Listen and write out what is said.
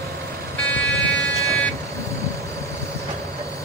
(no speech)